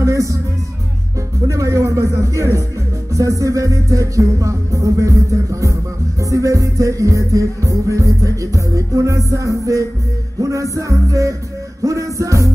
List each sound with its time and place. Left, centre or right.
0.0 s music: right
1.5 s speech: right
3.1 s music: right